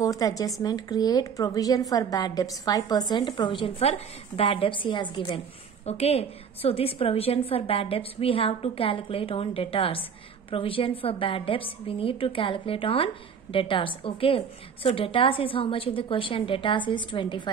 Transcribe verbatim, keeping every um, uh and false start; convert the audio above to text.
Fourth adjustment, create provision for bad debts, five percent provision for bad debts he has given. Okay, so this provision for bad debts we have to calculate on debtors. Provision for bad debts we need to calculate on debtors. Okay, so debtors is how much in the question? Debtors is twenty-five.